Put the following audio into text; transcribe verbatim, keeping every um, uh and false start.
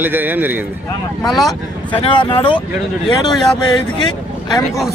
ఏం జరిగింది? మళ్ళా శనివారం నాడు ఏడు యాభై ఐదుకి ఆయనకు.